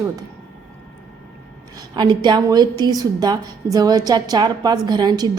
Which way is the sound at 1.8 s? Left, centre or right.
Centre.